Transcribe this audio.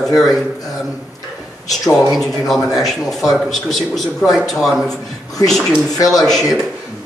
Very strong interdenominational focus, because it was a great time of Christian fellowship.